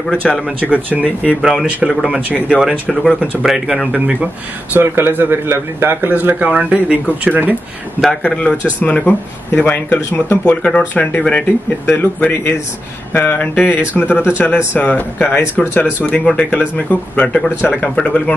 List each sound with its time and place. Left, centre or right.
0.1 s speech: centre
1.4 s speech: centre
2.9 s speech: centre
4.7 s speech: right
8.2 s speech: centre